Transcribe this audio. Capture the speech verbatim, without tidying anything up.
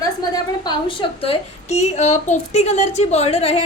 मध्ये आपण पाहू शकतोय की अ, पोपटी कलरची बॉर्डर आहे.